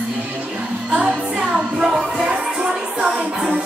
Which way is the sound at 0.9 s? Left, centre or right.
Centre.